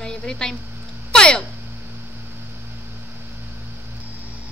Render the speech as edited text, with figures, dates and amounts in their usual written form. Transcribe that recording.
Every time. Fail!